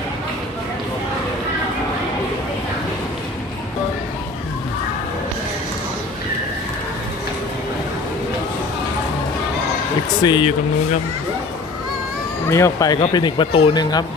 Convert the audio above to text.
บิ๊กซีอยู่ตรงนู้นครับ นี้ออกไปก็เป็นอีกประตูหนึ่งครับ